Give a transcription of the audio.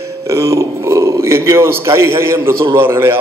எங்கேயோ sky high என்று சொல்வார்களே.